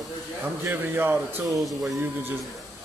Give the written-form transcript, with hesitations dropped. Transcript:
I'm giving y'all the tools where you can just